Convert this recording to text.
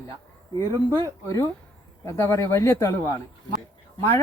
എറുമ്പ് ഒരു എന്താ പറയുക വലിയ തെളിവാണ്. മഴ.